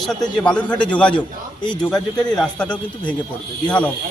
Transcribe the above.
সাথে যে বালুরঘাটে যোগাযোগ, এই যোগাযোগের এই রাস্তাটাও কিন্তু ভেঙে পড়বে, বিহাল হবে।